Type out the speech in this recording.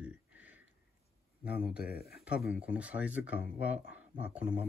なので多分このサイズ感は、まあこのまま。